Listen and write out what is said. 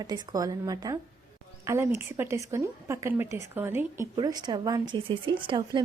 పట్టేసుకోవాలన్నమాట. అలా మిక్సీ పట్టేసుకొని పక్కన పెట్టేసుకోవాలి. ఇప్పుడు స్టవ్ ఆన్ చేసేసి స్టవ్ ఫ్లేమ్